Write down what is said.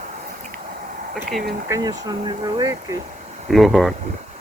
Такий він, звісно, невеликий. Ну, гарно.